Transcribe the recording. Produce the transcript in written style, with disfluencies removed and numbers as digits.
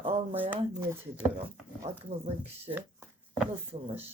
Almaya niyet ediyorum. Aklınızdaki kişi nasılmış?